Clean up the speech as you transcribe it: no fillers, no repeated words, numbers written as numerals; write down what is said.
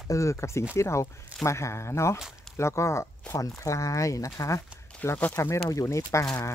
กับสิ่งที่เรามาหาเนาะแล้วก็ผ่อนคลายนะคะ แล้วก็ทำให้เราอยู่ในป่า